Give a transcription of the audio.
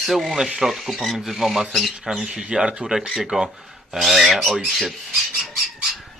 Z tyłu na środku pomiędzy dwoma samiczkami siedzi Arturek, jego ojciec.